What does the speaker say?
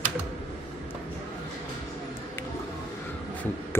For